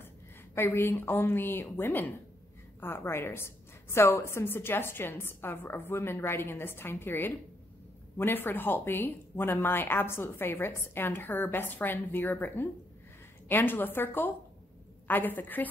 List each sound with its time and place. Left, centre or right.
0.6 s a woman's voice: left